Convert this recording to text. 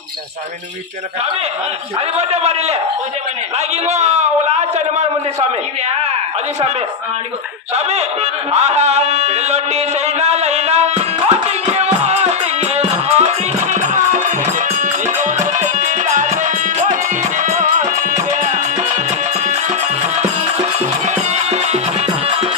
స్వామి, నువ్వు ఇట్లా. స్వామి, అది పోతే పనిలే. పోతే పని. నాకు ఇంకో లాస్ట్ అనుమానం ఉంది స్వామి. ఇవా? అది స్వామి. అడుగు. స్వామి, ఆహా, పిల్లొట్టి సైనాలైనా ఓటింగి ఓటింగి ఓటింగి నీకు తెచ్చినారే, ఓటింగి ఓటింగి.